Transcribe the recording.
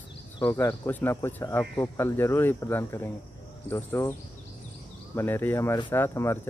होकर कुछ ना कुछ आपको फल जरूर ही प्रदान करेंगे। दोस्तों बने रहिए हमारे साथ, हमारे।